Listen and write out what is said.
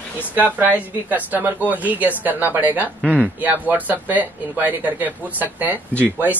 इसका प्राइस भी कस्टमर को ही गेस करना पड़ेगा, या आप व्हाट्सएप पे इंक्वायरी करके पूछ सकते हैं। जी। वही।